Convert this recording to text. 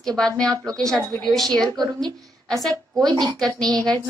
के बाद मैं आप लोग के साथ वीडियो शेयर करूंगी। ऐसा कोई दिक्कत नहीं है गाइस।